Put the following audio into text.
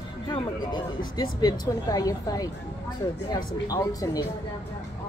This has been a 25-year fight to have some alternate.